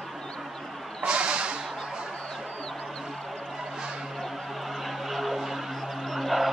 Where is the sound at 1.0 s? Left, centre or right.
Right.